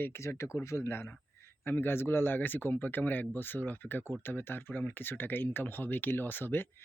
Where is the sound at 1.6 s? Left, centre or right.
Left.